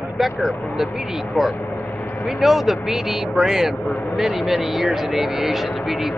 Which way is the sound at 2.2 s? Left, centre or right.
Centre.